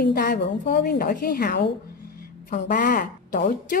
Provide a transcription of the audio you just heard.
Thiên tai và ứng phó biến đổi khí hậu. Phần 3. Tổ chức.